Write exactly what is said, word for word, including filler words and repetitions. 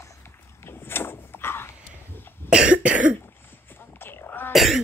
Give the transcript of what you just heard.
Okay, um.